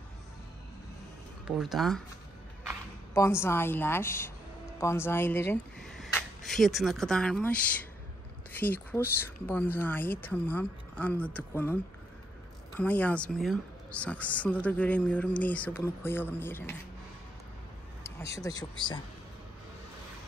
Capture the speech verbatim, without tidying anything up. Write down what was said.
Burada bonsailer. Bonsailerin fiyatı ne kadarmış? Ficus bonsai, tamam, anladık onun. Ama yazmıyor. Saksısında da göremiyorum. Neyse, bunu koyalım yerine. Ay, şu da çok güzel.